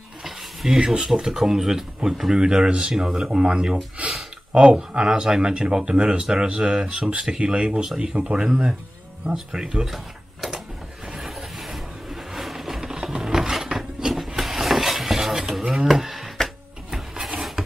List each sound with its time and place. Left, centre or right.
0.2 s speech: centre
4.0 s a sound: right
4.6 s speech: centre
11.1 s vehicle: centre
15.9 s a sound: centre
17.4 s rub: centre